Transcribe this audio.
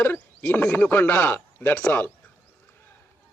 In Vinukonda. That's all.